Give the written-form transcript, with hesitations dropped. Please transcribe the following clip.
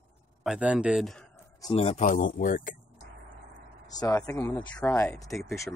I then did something that probably won't work. So I think I'm going to try to take a picture of